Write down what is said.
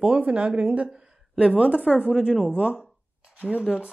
Põe o vinagre ainda, levanta a fervura de novo, ó. Meu Deus do céu.